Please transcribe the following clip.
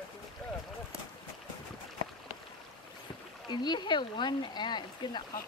If you hit one ant, it's gonna hop.